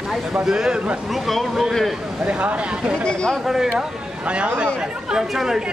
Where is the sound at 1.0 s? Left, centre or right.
Centre.